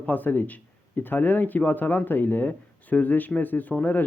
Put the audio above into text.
Pasalic, İtalyan ekibi Atalanta ile sözleşmesi sona erecek.